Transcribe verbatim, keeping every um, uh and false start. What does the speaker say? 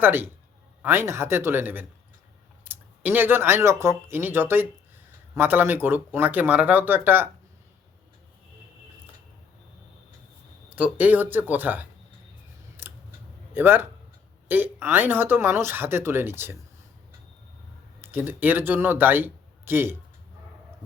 তাড়াতাড়ি আইন হাতে তুলে নেবেন। ইনি একজন আইন রক্ষক, ইনি যতই মাতালামি করুক, ওনাকে মারাটাও তো একটা। তো এই হচ্ছে কথা। এবার এই আইন হয়তো মানুষ হাতে তুলে নিচ্ছেন, কিন্তু এর জন্য দায়ী কে?